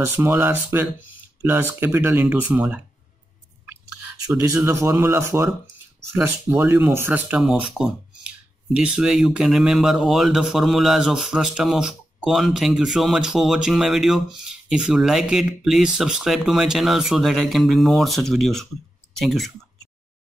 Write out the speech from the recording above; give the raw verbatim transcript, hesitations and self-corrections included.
Small r square plus capital into small r. So this is the formula for first volume of frustum of cone. This way you can remember all the formulas of frustum of cone. Thank you so much for watching my video. If you like it, please subscribe to my channel so that I can bring more such videos for you. Thank you so much.